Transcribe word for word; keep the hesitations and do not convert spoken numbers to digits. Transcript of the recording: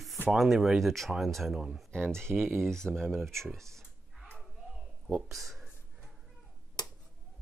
Finally ready to try and turn on. And here is the moment of truth. Whoops.